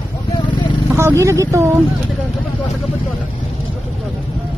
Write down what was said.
Nakaagi lagi to.